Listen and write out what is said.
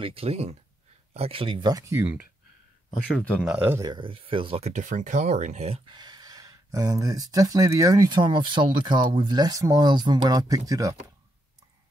Clean. Actually vacuumed. I should have done that earlier. It feels like a different car in here. And it's definitely the only time I've sold a car with less miles than when I picked it up.